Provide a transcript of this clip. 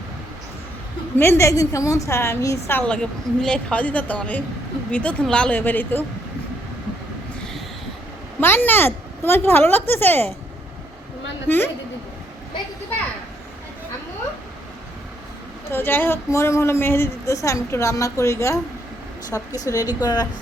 মেহেন্দি একদিন কেমন আমি চাল লাগে মিলে খাওয়া দিত তো অনেক ভিতর লাল হয়ে বেরিত। মান্নাত, তোমার কি ভালো লাগতেছে? তো যাই হোক, মনে মনে মেহেদি দিতেছে, আমি একটু রান্না করি গা, সব কিছু রেডি করে রাখছি।